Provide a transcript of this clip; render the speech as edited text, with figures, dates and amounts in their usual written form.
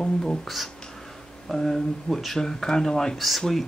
Bumbugs, which are kind of like sweet